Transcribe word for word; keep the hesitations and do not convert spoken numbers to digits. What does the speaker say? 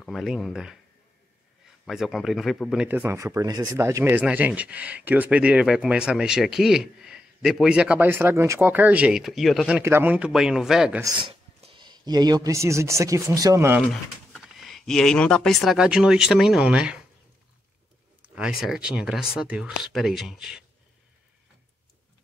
Como é linda. Mas eu comprei não foi por boniteza não, foi por necessidade mesmo, né, gente? Que o hospedeiro vai começar a mexer aqui, depois ia acabar estragando de qualquer jeito. E eu tô tendo que dar muito banho no Vegas. E aí eu preciso disso aqui funcionando. E aí não dá pra estragar de noite também não, né? Ai, certinho, graças a Deus. Pera aí, gente.